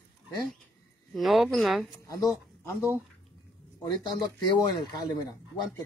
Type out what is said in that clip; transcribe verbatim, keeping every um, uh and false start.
¿Eh? No, pues nada. Ando, ando, ahorita ando activo en el jale, mira. Guante.